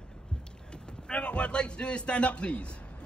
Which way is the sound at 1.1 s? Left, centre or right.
Left.